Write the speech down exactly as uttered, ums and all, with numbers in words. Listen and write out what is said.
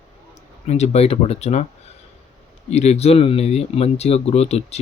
నుంచి బయటపడొచ్చునా. ఈ రెగ్జోల్ అనేది మంచిగా గ్రోత్ వచ్చి.